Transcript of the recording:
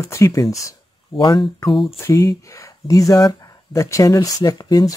Three pins, 1, 2, 3. These are the channel select pins.